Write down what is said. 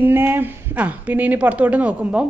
പിന്നെ ഇനി പുറത്തോട്ട് നോക്കുമ്പോൾ.